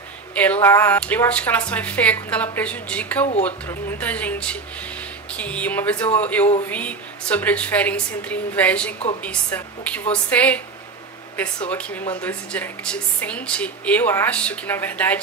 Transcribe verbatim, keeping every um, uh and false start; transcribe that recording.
Ela, eu acho que ela só é feia quando ela prejudica o outro. Muita gente que uma vez eu, eu ouvi sobre a diferença entre inveja e cobiça. O que você, pessoa que me mandou esse direct, sente, eu acho que na verdade